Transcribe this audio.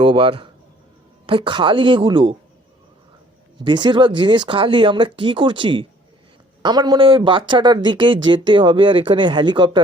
রোবার। ভাই খালি এগুলো, বেশিরভাগ জিনিস খালি। আমরা কি করছি? আমার মনে হয় ওই বাচ্চাটার দিকেই যেতে হবে। আর এখানে হেলিকপ্টার।